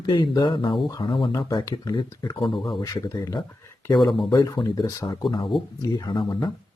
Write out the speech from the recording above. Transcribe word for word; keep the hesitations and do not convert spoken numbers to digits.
P ಐಯಿಂದ ನಾವು ಹಣವನ್ನು ಪ್ಯಾಕೆಟ್ನಲ್ಲಿ ಇಟ್ಕೊಂಡು ಹೋಗೋ ಅವಶ್ಯಕತೆ ಇಲ್ಲ. ಕೇವಲ ಮೊಬೈಲ್ ಫೋನ್ ಇದ್ದರೆ ಸಾಕು, ನಾವು ಈ ಹಣವನ್ನು.